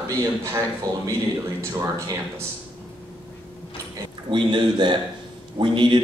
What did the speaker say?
Be impactful immediately to our campus. And we knew that we needed